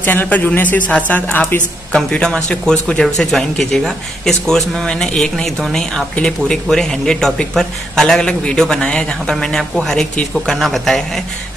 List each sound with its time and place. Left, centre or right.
0.0 s a man's voice: left; by 11.0 s centre